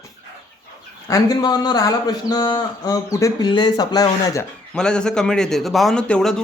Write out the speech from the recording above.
आणखीन भावांनो, राहिला प्रश्न कुठे पिल्ले सप्लाय होण्याच्या, मला जसं कमेंट येते, तर भावांनो, तेवढा दूर.